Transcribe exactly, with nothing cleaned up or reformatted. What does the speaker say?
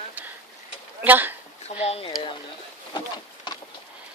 เขามองไงเลยเราเนี่ย